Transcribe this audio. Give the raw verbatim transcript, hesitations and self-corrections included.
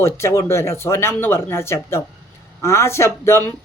ഒച്ച കൊണ്ട് തന്നെ, സ്വനം എന്ന് പറഞ്ഞ ശബ്ദം, ആ ശബ്ദം.